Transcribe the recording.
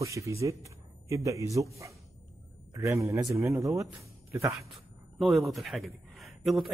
يخش فيه زيت، يبدا يزق الرام اللي نازل منه دوت لتحت، ان هو يضغط الحاجة دي، يضغط.